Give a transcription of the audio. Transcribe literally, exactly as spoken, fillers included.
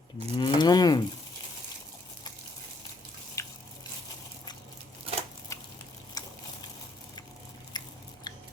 อืม